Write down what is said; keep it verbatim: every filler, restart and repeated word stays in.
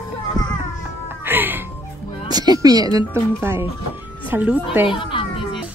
재미의 눈동자에 Salute.